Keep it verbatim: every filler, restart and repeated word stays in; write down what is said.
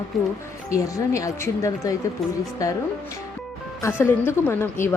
ఎర్రని అక్షింతలతో అయితే పూజిస్తారు. అసలు ఎందుకు మనం ఈ